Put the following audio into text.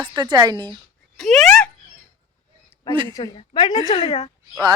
আসতে চাইনি। কি? বাড়ি নিয়ে চলে যা, বাড়ি নিয়ে চলে যা।